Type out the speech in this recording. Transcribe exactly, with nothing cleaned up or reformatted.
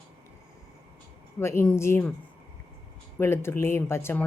അപ്പോൾ ഇഞ്ചിയും വെളുത്തുള്ളിയും പച്ചമുളകും.